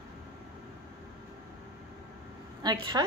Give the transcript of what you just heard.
Okay.